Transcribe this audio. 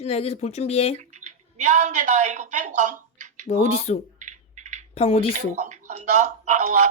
준아, 여기서 볼 준비해. 미안한데 나 이거 빼고 감. 뭐 어딨어? 방 어딨어? 빼고 감. 간다. 나.